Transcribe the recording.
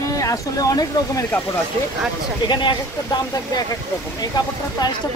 আসলে অনেক রকমের কাপড় আছে। আচ্ছা, এখানে এক একটা দাম থাকবে এক এক রকম। এই কাপড়টার প্রাইসটা